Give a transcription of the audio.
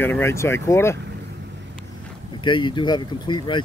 Got a right side quarter. Okay, you do have a complete right